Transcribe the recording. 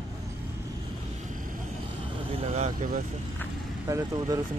अभी लगा के बस, पहले तो उधर उसने।